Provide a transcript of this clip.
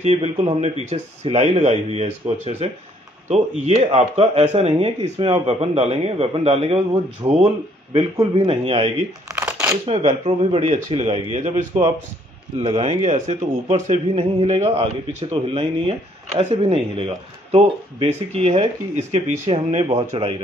ये बिल्कुल हमने पीछे सिलाई लगाई हुई है इसको अच्छे से। तो ये आपका ऐसा नहीं है कि इसमें आप वेपन डालेंगे, वेपन डालने के बाद वो झोल बिल्कुल भी नहीं आएगी। इसमें वेलक्रो भी बड़ी अच्छी लगाई गई है। जब इसको आप लगाएंगे ऐसे तो ऊपर से भी नहीं हिलेगा, आगे पीछे तो हिलना ही नहीं है, ऐसे भी नहीं हिलेगा। तो बेसिक ये है कि इसके पीछे हमने बहुत चौड़ाई।